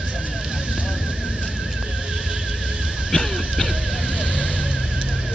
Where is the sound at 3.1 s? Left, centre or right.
Centre.